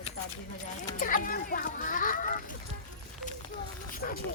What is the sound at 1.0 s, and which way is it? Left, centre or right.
Speech, left.